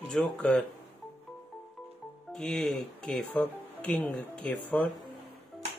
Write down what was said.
Joker. K, K for king, K for.